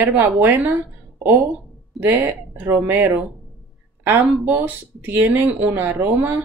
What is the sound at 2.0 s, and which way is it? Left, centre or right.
Speech, right.